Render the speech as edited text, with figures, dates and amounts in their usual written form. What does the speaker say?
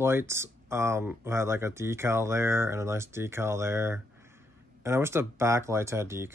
Lights had like a decal there and a nice decal there. And I wish the back lights had decals.